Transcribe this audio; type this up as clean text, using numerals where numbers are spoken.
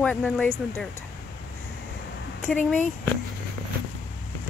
Wet and then lays in the dirt. You kidding me?